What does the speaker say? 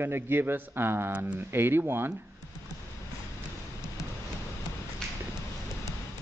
Going to give us an 81.